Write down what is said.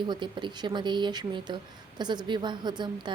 होते, परीक्षेमध्ये यश मिळतं, तसंच विवाह जमतात.